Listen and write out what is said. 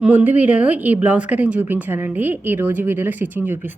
ముందు వీడియోలో ఈ బ్లౌజ్ కటింగ్ చూపించానండి. ఈ రోజు వీడియోలో స్టిచ్చింగ్ చూపిస్తాను.